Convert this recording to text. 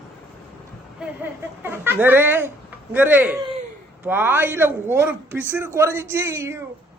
இங்கரே இங்கரே பாயில ஒரு பிசுறு குறைஞ்சிச்சு.